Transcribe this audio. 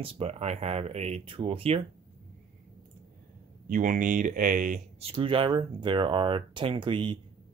But I have a tool here. You will need a screwdriver. There are technically